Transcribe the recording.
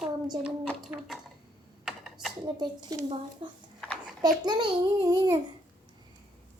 Tamam canım ya, tamam. Şöyle bekleyeyim bari ben. Beklemeyin, inin inin.